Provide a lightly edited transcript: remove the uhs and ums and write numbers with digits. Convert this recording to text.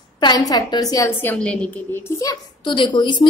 Prime factors या LCM लेने के लिए, ठीक है। तो देखो इसमें।